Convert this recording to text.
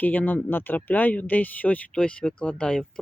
Я натрапляю десь щось, хтось викладає в